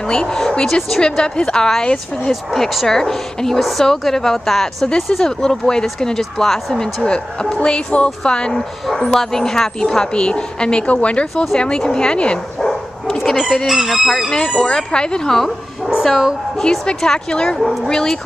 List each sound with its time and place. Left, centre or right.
0.0 s speech: centre
0.7 s chicken: centre
1.0 s speech: centre
2.5 s chicken: centre
2.9 s speech: centre
7.1 s speech: centre
12.5 s bow-wow: centre
13.7 s chicken: centre
14.6 s speech: centre
15.8 s dog: centre
16.5 s speech: centre